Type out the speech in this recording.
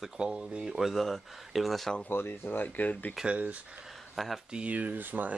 The quality or even the sound quality isn't that good because I have to use my